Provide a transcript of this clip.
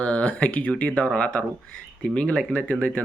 ಆಕಿ ಜೂಟಿ ಇದ್ದವ್ರು ಅಳತಾರು, ತಿಮ್ಮಿಂಗಲ ಆಕಿನ ತಿಂದೈತಿ.